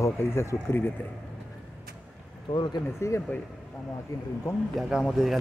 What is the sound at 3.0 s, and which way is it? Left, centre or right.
Speech, left.